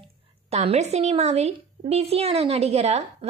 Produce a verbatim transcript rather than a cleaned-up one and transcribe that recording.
தமிழ் சினிமாவில் பிஸியான நடிகரா.